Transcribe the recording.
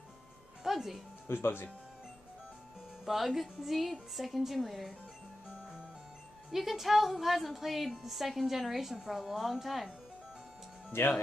Bugsy. Who's Bugsy? Bugsy, second gym leader. You can tell who hasn't played the second generation for a long time. Yeah.